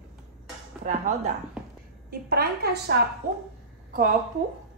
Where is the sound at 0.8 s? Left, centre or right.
Right.